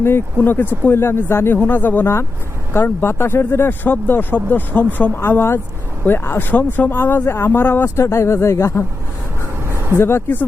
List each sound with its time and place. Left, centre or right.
0.4 s speech: left
1.5 s speech: left
7.9 s speech: left
9.6 s a sound: right
10.0 s speech: left